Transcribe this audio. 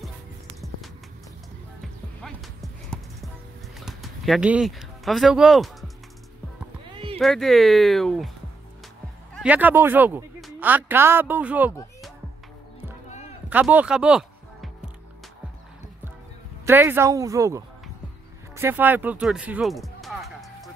Iaguinho vai fazer o gol. Perdeu. E acabou o jogo. Acaba o jogo. Acabou, acabou. 3-1 o jogo. O que você faz, produtor, desse jogo?